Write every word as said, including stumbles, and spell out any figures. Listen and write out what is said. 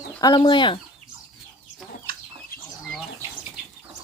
เอาละเมื่อยอ่ะ